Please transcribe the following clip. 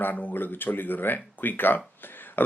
நான் உங்களுக்கு சொல்லிக்கிறேன் குயிக்கா.